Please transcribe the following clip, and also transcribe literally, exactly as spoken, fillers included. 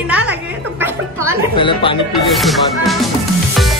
ना लगे तो पहले पानी पहले पानी पी ले, उसके बाद।